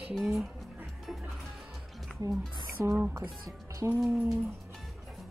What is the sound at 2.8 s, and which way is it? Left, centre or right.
Speech, right.